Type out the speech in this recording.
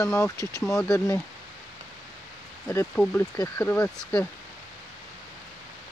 Novčić moderni Republike Hrvatske.